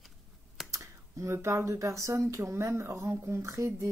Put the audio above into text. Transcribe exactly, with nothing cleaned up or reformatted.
On me parle de personnes qui ont même rencontré des